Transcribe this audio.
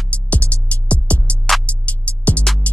(no speech)